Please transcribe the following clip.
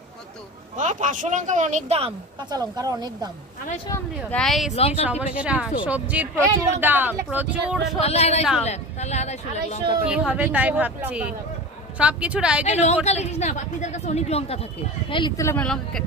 কত? 500 লঙ্কা অনেক দাম, কাঁচা লঙ্কার অনেক দাম। গাইস কি সমস্যা, সবজির প্রচুর দাম, প্রচুর সবজির দাম। কি হবে তাই ভাবছি, সবকিছুর আয়োজন লঙ্কা লিখিস না, বাপিদের কাছে অনেক লঙ্কা থাকে। হ্যাঁ, লিখতে লাগবে না লঙ্কা।